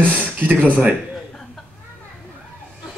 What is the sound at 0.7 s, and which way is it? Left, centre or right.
Speech, right.